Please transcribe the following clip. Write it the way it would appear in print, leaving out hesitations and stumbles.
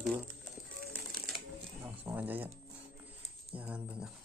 Langsung aja ya, jangan banyak.